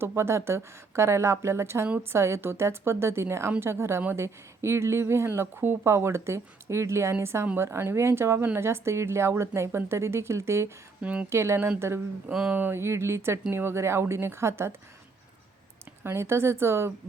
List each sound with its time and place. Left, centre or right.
0.0 s speech: right
11.0 s speech: centre
11.3 s speech: right
12.5 s a sound: right
12.8 s speech: right
16.0 s speech: right